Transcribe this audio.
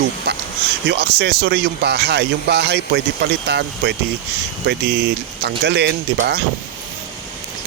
Lupa. Yung accessory, yung bahay. Yung bahay pwede palitan, pwede tanggalin, di ba?